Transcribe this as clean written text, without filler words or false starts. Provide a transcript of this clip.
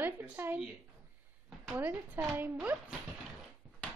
One at a time. One at a time. Whoops.